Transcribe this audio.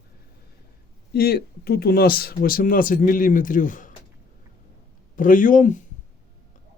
І тут у нас 18 мм пройом.